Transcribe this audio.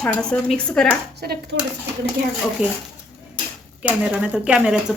छान असं मिक्स करा. सर, थोडंसं तिकडे घ्या. ओके, कॅमेरा नाही तर कॅमेऱ्याचं.